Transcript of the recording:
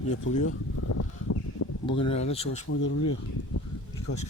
Yapılıyor. Bugün herhalde çalışma görülüyor. Birkaç.